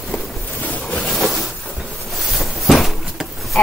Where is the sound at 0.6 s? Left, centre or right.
Left.